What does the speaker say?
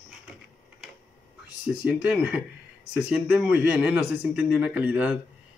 Pues se sienten muy bien, ¿eh? No se sienten de una calidad.